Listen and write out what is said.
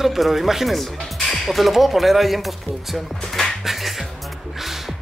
Pero imagínenlo. O te lo puedo poner ahí en postproducción.